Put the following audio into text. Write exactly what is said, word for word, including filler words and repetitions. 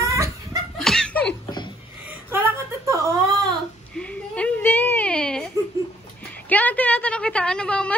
Kala ko totoo. Hindi. Kaya nga tinatanong kita, ano bang